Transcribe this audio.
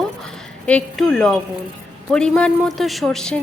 একটু লবণ, পরিমাণ মতো সর্ষে।